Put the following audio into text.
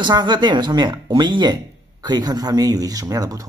这三个电源上面，我们一眼可以看出它们有一些什么样的不同。